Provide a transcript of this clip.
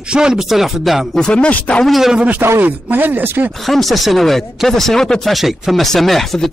شنو اللي بيصلح في الدعم؟ وفماش تعويض ولا ما فماش تعويض؟ ما هذه الاشكال. 5 سنوات، 3 سنوات ما تدفع شيء، فما سماح في.